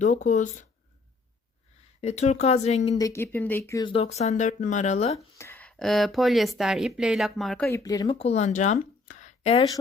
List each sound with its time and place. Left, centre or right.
0.0 s speech: left
2.0 s speech: left
3.0 s speech: centre; by 5.1 s left
5.1 s speech: centre